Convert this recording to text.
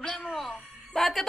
Problema mo? Bakit ka